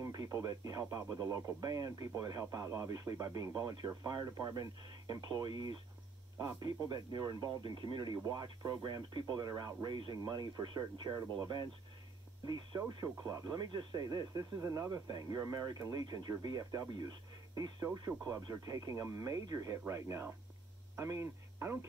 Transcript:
People that help out with the local band, people that help out, obviously, by being volunteer fire department employees, people that are involved in community watch programs, people that are out raising money for certain charitable events. These social clubs, let me just say this. This is another thing. Your American Legions, your VFWs, these social clubs are taking a major hit right now. I mean, I don't